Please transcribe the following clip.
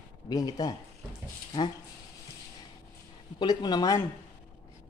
Bigyan kita. Ha? Ang kulit mo naman.